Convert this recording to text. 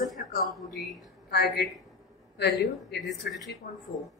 Have come to the target value, it is 33.4.